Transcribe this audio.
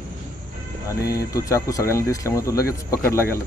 आणि तो चाकू सगळ्यांना दिसल्यामुळे तो लगेच पकडला गेला.